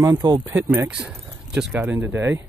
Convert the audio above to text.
Month-old pit mix just got in today.